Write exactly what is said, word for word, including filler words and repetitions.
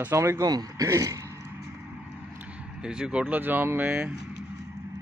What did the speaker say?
अस्सलाम वालेकुम। ये जी कोटला जाम में।